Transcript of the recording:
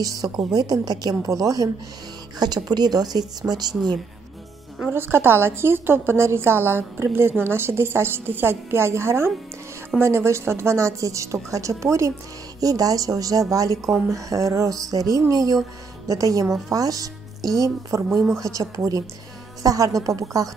Соковитим, таким вологим, хачапурі досить смачні. Розкатала тісто, понарізала приблизно на 60-65 грам. У мене вийшло 12 штук хачапурі. І далі вже валіком розрівнюю, додаємо фарш і формуємо хачапурі. Все гарно по боках.